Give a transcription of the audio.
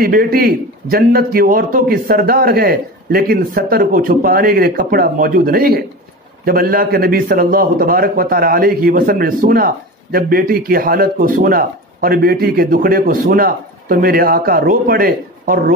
बेटी जन्नत की औरतों की सरदार है, लेकिन सतर को छुपाने के लिए कपड़ा मौजूद नहीं है। जब अल्लाह के नबी सल्लल्लाहु तबारक व तआला अलैहि वसल्लम ने सुना, जब बेटी की हालत को सुना और बेटी के दुखड़े को सुना, तो मेरे आका रो पड़े और।